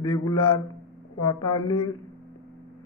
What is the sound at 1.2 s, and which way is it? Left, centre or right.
Speech, centre.